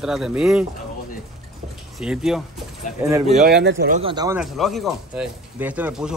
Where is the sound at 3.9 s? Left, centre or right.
Centre.